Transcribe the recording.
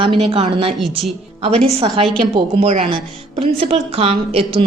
ാമിനെ കാണുന്ന ഇജി അവനെ സഹായിക്കാൻ പോകുമ്പോഴാണ് പ്രിൻസിപ്പൽ ഖാങ് എത്തുന്നത്.